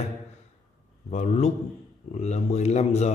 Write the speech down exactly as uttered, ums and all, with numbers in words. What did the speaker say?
Vào lúc là mười lăm giờ.